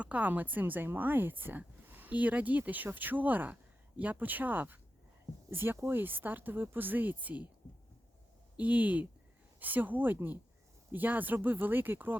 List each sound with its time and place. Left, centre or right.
0.0 s a woman's voice: right
8.5 s a woman's voice: right